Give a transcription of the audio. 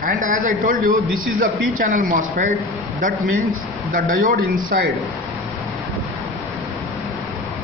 And as I told you, this is a P channel MOSFET. That means the diode inside.